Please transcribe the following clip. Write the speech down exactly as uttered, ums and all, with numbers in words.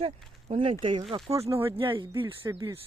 Вон гляньте, а кожного дня їх більше, більше.